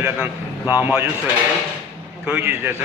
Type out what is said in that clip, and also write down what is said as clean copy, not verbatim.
Lahmacun söyledim. Köyceğiz'desin.